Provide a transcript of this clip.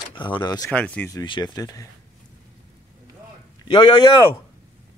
I don't know, this kind of seems to be shifting. Yo, yo, yo!